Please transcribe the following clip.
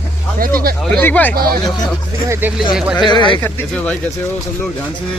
प्रतीक भाई, प्रतीक भाई देख लीजिए एक बार। कैसे हो भाई, कैसे हो सब लोग? ध्यान से।